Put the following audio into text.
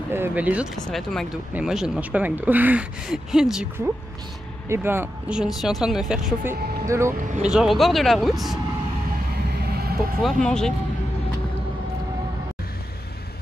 Les autres, ils s'arrêtent au McDo, mais moi je ne mange pas McDo. Et du coup, eh ben, je ne suis en train de me faire chauffer de l'eau, mais genre au bord de la route, pour pouvoir manger.